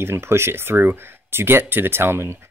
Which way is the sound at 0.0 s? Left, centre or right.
Right.